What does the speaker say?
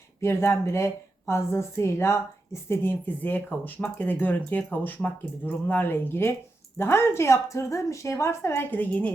Birdenbire fazlasıyla istediğin fiziğe kavuşmak ya da görüntüye kavuşmak gibi durumlarla ilgili daha önce yaptırdığım bir şey varsa belki de yeni.